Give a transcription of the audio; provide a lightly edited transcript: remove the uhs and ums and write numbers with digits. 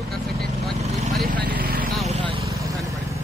कर सके ताकि कोई परेशानी उनको ना उठानी पड़े।